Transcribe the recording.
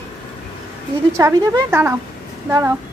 দিদু চাবি দেবে? দাঁড়াও দাঁড়াও।